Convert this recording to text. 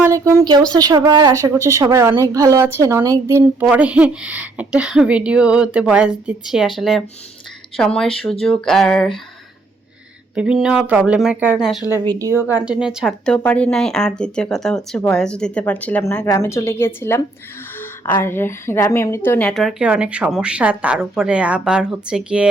আলাইকুম, কি অবস্থা সবার? আশা করছি সবাই অনেক ভালো আছেন। অনেক দিন পরে একটা ভিডিওতে ভয়েস দিচ্ছি। আসলে সময় সুযোগ আর বিভিন্ন প্রবলেমের কারণে আসলে ভিডিও কন্টিনিউ ছাড়তেও পারি নাই। আর দ্বিতীয় কথা হচ্ছে ভয়েসও দিতে পারছিলাম না, গ্রামে চলে গিয়েছিলাম। আর গ্রামে এমনিতেও নেটওয়ার্কের অনেক সমস্যা, তার উপরে আবার হচ্ছে গিয়ে।